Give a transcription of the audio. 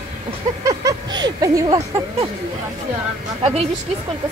Поняла. А гребешки сколько?